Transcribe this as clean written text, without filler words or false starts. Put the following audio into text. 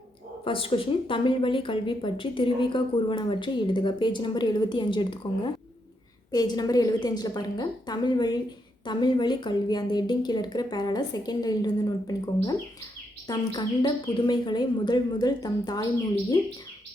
First question, Tamil வழி கல்வி பற்றி திருவிக கூறுவனவற்றை எழுதுக. பேஜ் நம்பர் 75 எடுத்துக்கோங்க. பேஜ் நம்பர் 75இல் பாருங்கள். தமிழ் வழி கல்வி அந்த ஹெட்டிங் கீழே இருக்கிற பேரால செகண்ட் லைன்லேருந்து நோட் பண்ணிக்கோங்க. தம் கண்ட புதுமைகளை முதல் முதல் தம் தாய்மொழியில்.